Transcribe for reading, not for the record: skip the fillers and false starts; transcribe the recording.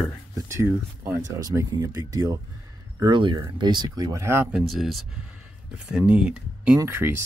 The two lines I was making a big deal earlier. And basically what happens is if the need increases,